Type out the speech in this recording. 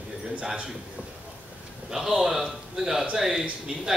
面，元杂剧里面的哈。然后呢，那个在明代。